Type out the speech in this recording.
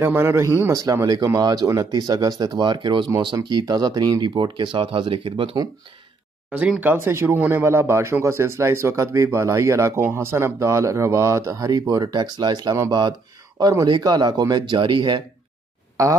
रहमानिर्रहीम। अस्सलाम वालेकुम। आज 29 अगस्त इतवार के रोज़ मौसम की ताज़ा तरीन रिपोर्ट के साथ हाज़िर खिदमत हूँ। नाज़रीन, कल से शुरू होने वाला बारिशों का सिलसिला इस वक्त भी बालाई इलाकों हसन अब्दाल, रवात, हरीपुर, टैक्सला, इस्लामाबाद और मुल्हिका इलाकों में जारी है।